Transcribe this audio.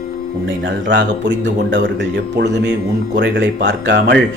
உன்னை நன்றாக புரிந்து கொண்டவர்கள் எப்பொழுதுமே உன் குறைகளை பார்க்காமல்.